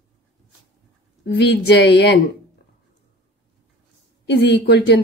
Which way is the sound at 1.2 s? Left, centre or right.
Left.